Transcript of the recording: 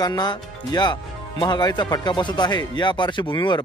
या महागाईचा फटका बसत आहे. या पार्श्वभूमीवर.